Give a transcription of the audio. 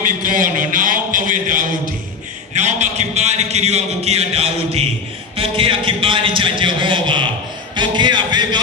Mikono, naomba uwe Daudi, naomba kibali kilioangukia Daudi, pokea kibali cha Jehova, pokea favor.